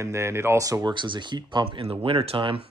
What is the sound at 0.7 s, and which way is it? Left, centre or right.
Speech, right.